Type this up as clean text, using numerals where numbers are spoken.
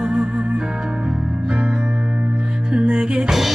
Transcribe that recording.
내게.